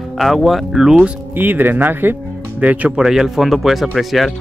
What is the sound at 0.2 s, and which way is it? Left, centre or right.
Speech, centre.